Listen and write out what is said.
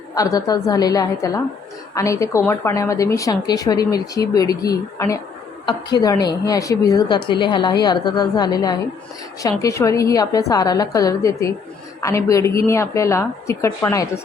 अर्धा तास झालेला आहे त्याला. आणि इथे कोमट पाण्यामध्ये मी शंकेश्वरी मिरची, बेडगी आणि अख्खे धणे हे असे भिजत घातलेले, ह्यालाही अर्धा तास झालेले आहे. शंकेश्वरी ही आपल्या चाराला कलर देते आणि बेडगीने आपल्याला तिखटपणा येतो.